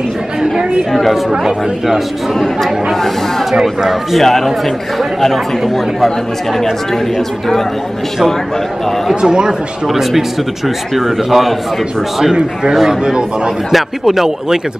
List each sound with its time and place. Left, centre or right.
2.3 s speech: centre
7.2 s speech: centre
9.1 s a man's voice: right
9.8 s a man's voice: centre
11.2 s a man's voice: centre
14.0 s a man's voice: centre